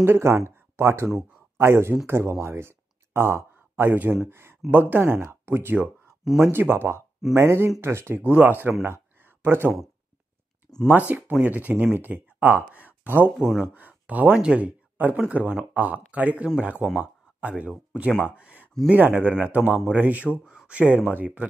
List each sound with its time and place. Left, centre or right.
0.0 s speech: right
8.2 s speech: right
8.8 s a sound: right
10.9 s speech: right
12.7 s a sound: right
13.4 s speech: centre
13.7 s speech: centre
18.3 s a sound: centre
18.9 s speech: right